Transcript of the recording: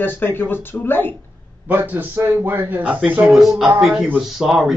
Just think it was too late. But to say where his I think he was sorry.